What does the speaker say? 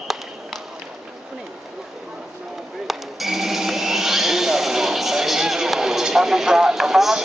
こんにちは。横浜。